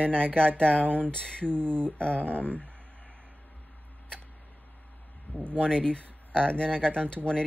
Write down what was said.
And I got down to 180. Then I got down to 180.